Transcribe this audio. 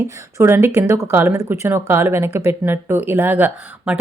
చూడండి, కింద ఒక కాలు మీద కూర్చొని ఒక కాలు వెనక్కి పెట్టినట్టు ఇలాగా.